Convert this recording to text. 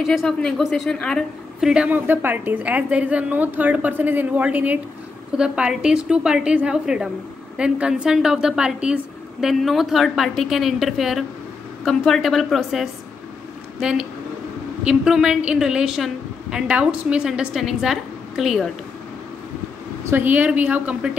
Of negotiation are freedom of the parties, as there is a no third person is involved in it, so the parties, two parties have freedom. Then consent of the parties, then no third party can interfere, comfortable process, then improvement in relation, and doubts, misunderstandings are cleared. So here we have completed.